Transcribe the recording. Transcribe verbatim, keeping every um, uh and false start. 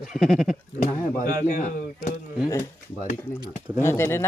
नाही, बारीक नाही हा, बारीक नाही हा. तेले.